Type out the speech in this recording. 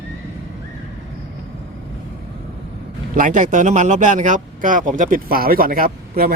หลังจากเติมน้ำมันรอบแรกนะครับ ก็ผมจะปิดฝาไว้ก่อนนะครับ เพื่อไม่